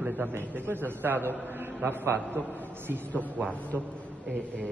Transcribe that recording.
Completamente. Questo è stato, l'ha fatto Sisto IV e